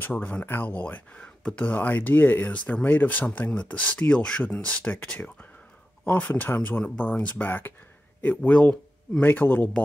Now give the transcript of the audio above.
Sort of an alloy, but the idea is they're made of something that the steel shouldn't stick to. Oftentimes when it burns back, it will make a little ball.